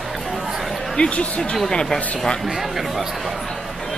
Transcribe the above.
You just said you were going to bust a button. I am going to bust a button.